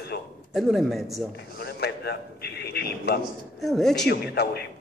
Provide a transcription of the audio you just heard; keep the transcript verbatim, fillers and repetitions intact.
Sono? È l'una e mezza. L'una e mezza ci si ciba. Eh, vabbè, e io mi stavo cibando.